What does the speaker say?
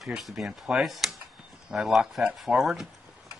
Appears to be in place. I lock that forward.